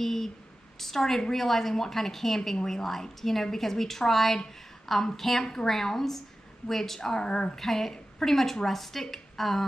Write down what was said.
Started realizing what kind of camping we liked, you know, because we tried campgrounds, which are kind of pretty much rustic.